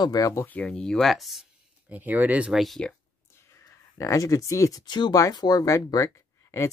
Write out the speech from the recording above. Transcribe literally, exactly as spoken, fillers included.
Available here in the U S. And here it is right here. Now, as you can see, it's a two by four red brick, and it's